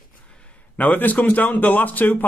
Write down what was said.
Now, if this comes down to the last two